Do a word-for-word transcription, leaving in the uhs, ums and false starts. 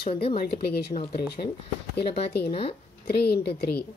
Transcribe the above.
வந்து multiplication operation. இதில் பார்த்தீங்கன்னா three into three.